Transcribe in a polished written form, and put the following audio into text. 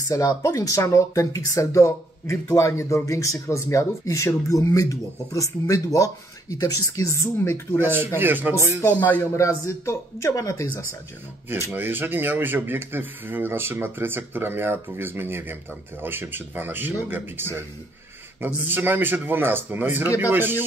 Piksela, powiększano ten piksel wirtualnie do większych rozmiarów i się robiło mydło, po prostu mydło i te wszystkie zoomy, które tam, wiesz, no po 100 mają razy, to działa na tej zasadzie. No. Wiesz, no jeżeli miałeś obiektyw w naszej matryce, która miała powiedzmy, nie wiem, tam te 8 czy 12 megapikseli, no trzymajmy się 12, no i zrobiłeś...